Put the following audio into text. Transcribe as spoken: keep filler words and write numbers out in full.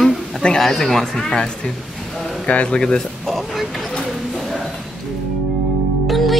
I think Isaac wants some fries too. Guys, look at this. Oh my god.